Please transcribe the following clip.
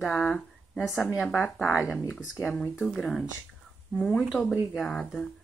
Nessa minha batalha, amigos, que é muito grande. Muito obrigada.